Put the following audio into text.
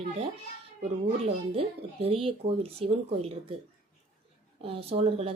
அப்படின்ற ஒரு ஊரில் வந்து ஒரு பெரிய கோவில், சிவன் கோவில் இருக்குது. சோழர்கள்.